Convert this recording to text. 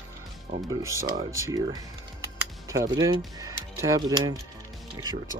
on both sides here. Tab it in, tab it in, make sure it's